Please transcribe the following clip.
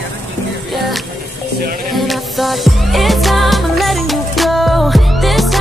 Yeah. And I thought, it's time I'm letting you go. This